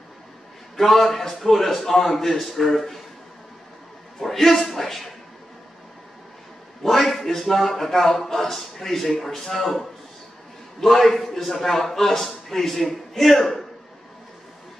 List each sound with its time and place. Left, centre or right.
0.7 s a man's voice: centre
4.2 s speech: centre
6.8 s a man's voice: centre